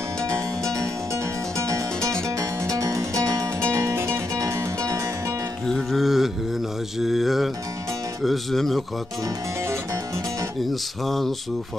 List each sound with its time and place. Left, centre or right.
2.6 s music: right
3.7 s music: right
4.4 s music: right
5.7 s music: centre
8.2 s speech: centre
10.7 s speech: centre